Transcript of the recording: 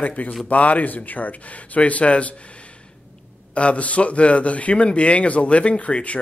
Because the body's in charge. So he says, the human being is a living creature.